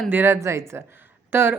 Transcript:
मंदिरात जायचं. तर.